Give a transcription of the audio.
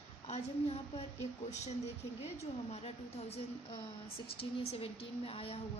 आज हम यहाँ पर एक क्वेश्चन देखेंगे जो हमारा 2016 या 17 में आया हुआ।